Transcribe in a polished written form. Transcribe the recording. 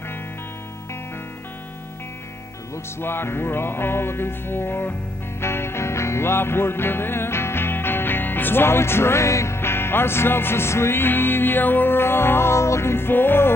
It looks like we're all looking for a life worth living. That's why we drink ourselves to sleep. Yeah, we're all looking for.